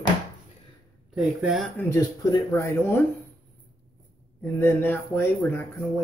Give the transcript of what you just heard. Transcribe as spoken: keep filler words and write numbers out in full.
Take that and just put it right on. And then that way we're not gonna waste.